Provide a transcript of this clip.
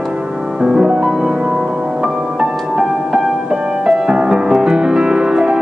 (no speech)